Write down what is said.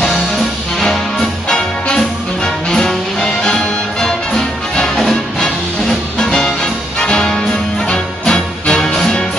(no speech)